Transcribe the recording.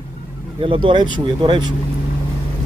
يلا دور عيب شوية، دور عيب شوية.